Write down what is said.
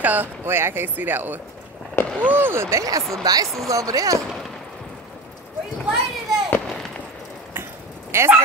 Wait, I can't see that one. Ooh, they have some nice ones over there. Where you lighted at? Ask.